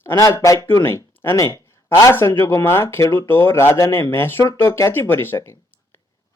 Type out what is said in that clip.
અનાજ પાક્યું નહીં અને આ સંજોગોમાં ખેડૂતો રાજાને મહેસૂલ તો ક્યાંથી ભરી શકે?